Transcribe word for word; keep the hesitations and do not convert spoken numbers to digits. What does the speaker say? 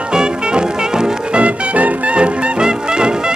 (no speech)